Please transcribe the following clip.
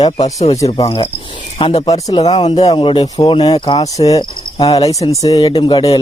Purse வச்சுருப்பாங்க. அந்த பர்ஸில் தான் வந்து அவங்களுடைய ஃபோனு, காசு, licence, ATM card.